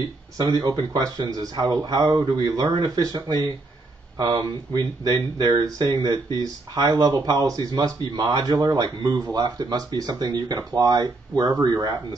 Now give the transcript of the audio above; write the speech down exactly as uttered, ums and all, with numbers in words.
Some of the open questions is how, how do we learn efficiently? Um, we, they, they're saying that these high-level policies must be modular, like move left. It must be something that you can apply wherever you're at in the